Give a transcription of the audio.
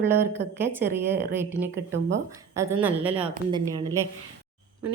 ഉള്ളവർക്കൊക്കെ ചെറിയ റേറ്റിന് കിട്ടുമ്പോൾ അത് നല്ല ലാഭം തന്നെയാണല്ലേ.